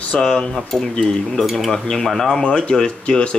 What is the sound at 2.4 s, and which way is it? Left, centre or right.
Speech, left.